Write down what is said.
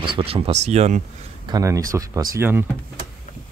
Was wird schon passieren? Kann ja nicht so viel passieren.